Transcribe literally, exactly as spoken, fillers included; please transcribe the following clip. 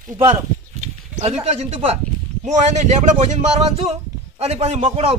ઉભા રહો. હજુ તો જિંતુભા, હું એને લેબડે ભોજન મારવાનું છું અને પછી મકોડા.